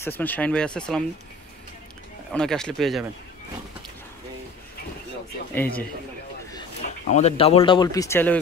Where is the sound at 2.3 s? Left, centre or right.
Centre.